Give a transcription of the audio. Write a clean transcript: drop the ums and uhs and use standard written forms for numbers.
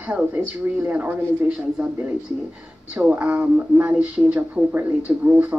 Health is really an organization's ability to manage change appropriately, to grow from.